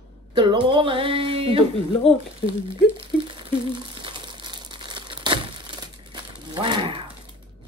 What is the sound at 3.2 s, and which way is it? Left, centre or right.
Crumpling, centre.